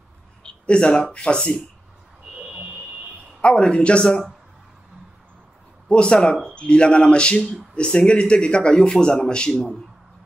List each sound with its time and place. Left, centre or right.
0.4 s speech: left
3.3 s speech: left
5.9 s speech: centre